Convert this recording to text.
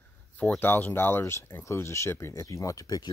$4,000 includes the shipping. If you want to pick your